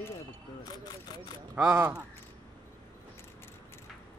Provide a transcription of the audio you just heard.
हाँ हाँ.